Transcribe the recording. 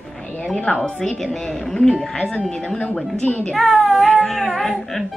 哎呀，你老实一点呢，我们女孩子，你能不能文静一点？